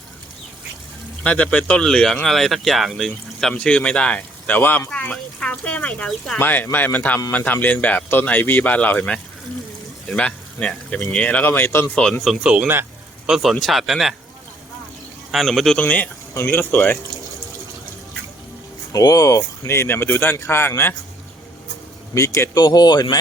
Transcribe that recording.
น่าจะเป็นต้นเหลืองอะไรสักอย่างหนึ่งจำชื่อไม่ได้ แต่ว่า ไปคาเฟ่ใหม่ดาวิกา ไม่ไม่มันทำเลียนแบบต้นไอวี่บ้านเราเห็นไหม เห็นไหมเนี่ยจะเป็นอย่างงี้ แล้วก็มีต้นสนสูงๆนะต้นสนฉัดนะเนี่ย อ่ะหนูมาดูตรงนี้ ตรงนี้ก็สวย โอ้นี่เนี่ยมาดูด้านข้างนะ มีเกตโกโฮเห็นไหม